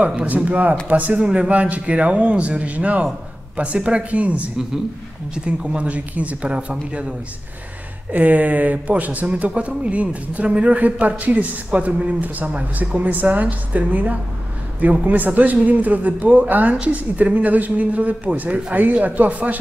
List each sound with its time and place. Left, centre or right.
0.0 s a man's voice: right
1.2 s a man's voice: centre
1.5 s a man's voice: right
8.1 s a man's voice: right